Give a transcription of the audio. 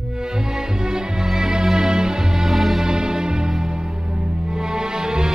(no speech)